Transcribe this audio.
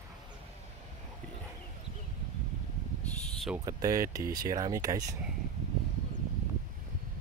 Sukete disirami, guys.